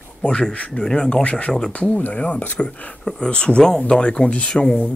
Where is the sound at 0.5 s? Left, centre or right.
Left.